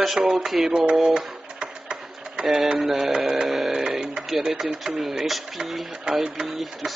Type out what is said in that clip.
Special cable and get it into an HP IB to